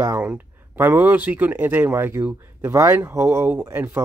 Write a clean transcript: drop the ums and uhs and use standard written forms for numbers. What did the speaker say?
Bound, Primordial Suicune, Entei, and Raikou, Divine Ho-Oh, and